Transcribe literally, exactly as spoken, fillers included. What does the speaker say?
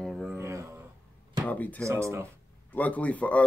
Or uh, Yeah. Hobby Town. Some stuff. Luckily for us.